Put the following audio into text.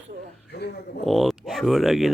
O şöyle.